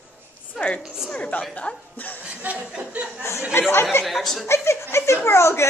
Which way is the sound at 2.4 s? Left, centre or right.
Right.